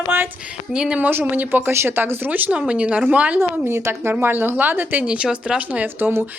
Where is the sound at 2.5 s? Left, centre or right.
Right.